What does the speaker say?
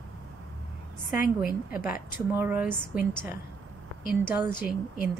Sanguine about tomorrow's winter, indulging in